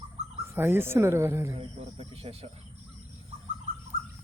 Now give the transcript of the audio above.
സൈസിനൊരു വരാൽ. മണിക്കൂറത്തേക്ക് ശേഷം.